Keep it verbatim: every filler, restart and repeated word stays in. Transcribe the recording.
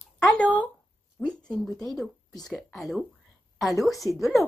Allô? Oui, c'est une bouteille d'eau, puisque allô, allô, c'est de l'eau.